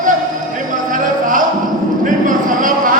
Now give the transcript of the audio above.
ನಿಮ್ಮ ಸರಸ, ನಿಮ್ಮ ಸಲಪ.